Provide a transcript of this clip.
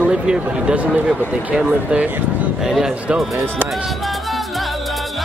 Live here, but he doesn't live here, but they can live there. And yeah, it's dope, man. It's nice.